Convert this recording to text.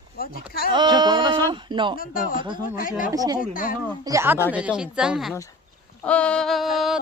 Nó. Giờ áo tôi sib txeeb ha.